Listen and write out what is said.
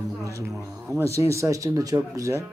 Kuzum. Ama senin saçların da çok güzel.